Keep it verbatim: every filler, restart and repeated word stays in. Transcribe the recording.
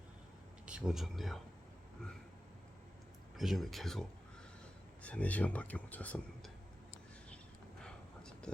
기분 좋네요. 음. 요즘에 계속 세네 시간밖에 못 잤었는데 어쨌든.